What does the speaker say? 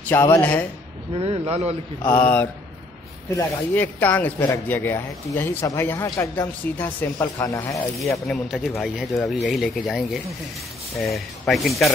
चावल है नहीं, लाल वाले की और ये एक टांग इस पर रख दिया गया है। तो यही सब है यहाँ का, एकदम सीधा सिंपल खाना है। और ये अपने मुंतजिर भाई हैं जो अभी यही लेके जाएंगे, पैकिंग कर।